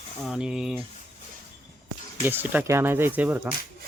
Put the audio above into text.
आणि गॅसची टाकी आणायला जायचं आहे बरं का.